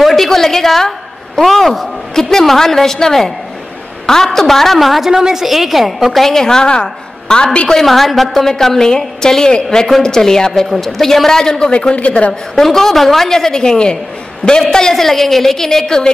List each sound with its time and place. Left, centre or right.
0.0 s a woman's voice: centre
5.1 s a woman's voice: centre
6.2 s a woman's voice: centre
7.6 s a woman's voice: centre
11.9 s a man's voice: left
12.5 s a woman's voice: centre